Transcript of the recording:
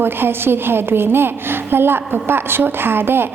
ထဲရှိထဲဒွေနဲ့ လလပပရှိုထားတဲ့။